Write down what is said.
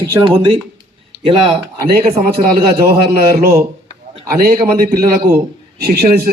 శిక్షణ పొంది ఇలా అనేక సంవత్సరాలుగా జవహర్ నగర్లో అనేక మంది పిల్లలకు శిక్షణ.